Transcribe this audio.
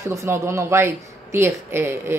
Que no final do ano não vai ter